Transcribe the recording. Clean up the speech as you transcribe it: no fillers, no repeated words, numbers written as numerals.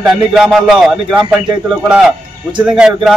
అన్ని గ్రామాల్లో, అన్ని గ్రామ పంచాయతీల్లో కూడా ఉచితంగా విగ్రహాలు.